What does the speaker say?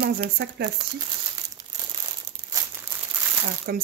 Dans un sac plastique. Ah, comme